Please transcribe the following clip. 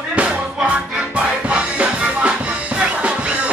The most wanted by Babylon, man. Never touch the